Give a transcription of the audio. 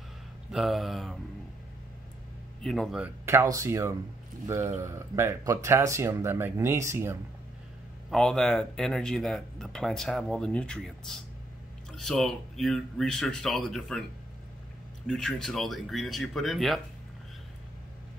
The calcium, the potassium, the magnesium, all that energy that the plants have, all the nutrients. So you researched all the different nutrients and all the ingredients you put in? Yep.